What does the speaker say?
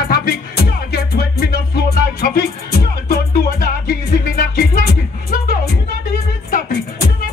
Topic. Can't get wet, me no slow like traffic. Can't turn to a dog easy, me not kick, knock it. No go, me not deal with static.